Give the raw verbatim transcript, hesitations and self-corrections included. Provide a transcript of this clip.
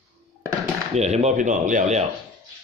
เนี่ยเห็นบ่พี่น้องแล้วแล้ว